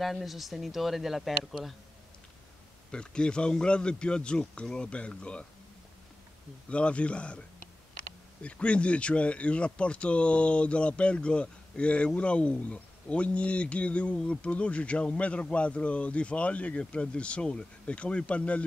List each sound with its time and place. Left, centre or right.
0.0 s speech: centre
2.9 s speech: centre
6.7 s speech: left